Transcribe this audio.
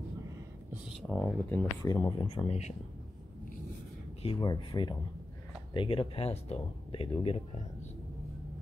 This is all within the freedom of information. Keyword freedom. They get a pass though. They do get a pass.